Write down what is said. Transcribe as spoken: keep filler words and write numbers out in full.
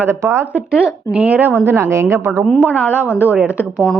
அதை பார்த்துட்டு நேராக வந்து நாங்கள் எங்கே போனோம், ரொம்ப நாளாக வந்து ஒரு இடத்துக்கு போகணும்.